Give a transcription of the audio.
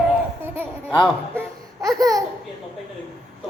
เอา